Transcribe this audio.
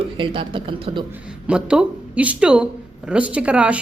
ಹೇಳ್ತಾ ಇರ್ತಕ್ಕಂಥದ್ದು. ಮತ್ತು ಇಷ್ಟು ವೃಶ್ಚಿಕ ರಾಶಿ.